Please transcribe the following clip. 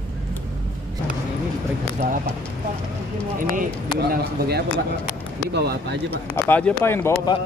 Ini diperiksa soal apa? Ini diundang sebagai apa, Pak? Ini bawa apa aja, Pak? Apa aja, Pak, yang dibawa, Pak?